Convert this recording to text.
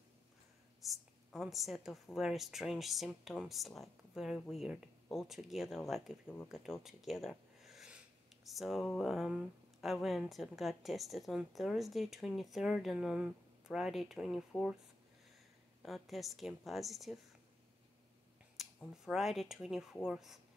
Onset of very strange symptoms, like very weird altogether, like if you look at altogether. So I went and got tested on Thursday 23rd, and on Friday 24th, test came positive. On Friday 24th,